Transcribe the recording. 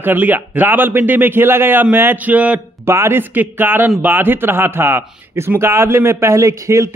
कर लिया। रावलपिंडी में खेला गया मैच बारिश के कारण बाधित रहा था। इस मुकाबले में पहले खेलते